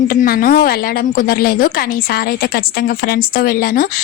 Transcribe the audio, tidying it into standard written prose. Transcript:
అనుకుంటున్నాను, వెళ్ళడం కుదరలేదు. కానీ ఈసారి అయితే ఖచ్చితంగా ఫ్రెండ్స్తో వెళ్ళాను.